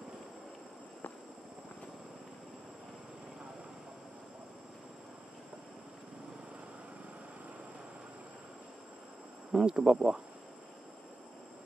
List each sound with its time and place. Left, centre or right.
9.5 s speech: centre